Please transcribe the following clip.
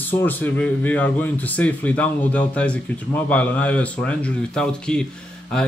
Source where we are going to safely download Delta Executor Mobile on iOS or Android without key.